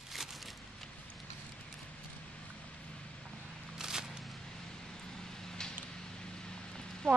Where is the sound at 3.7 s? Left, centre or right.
Centre.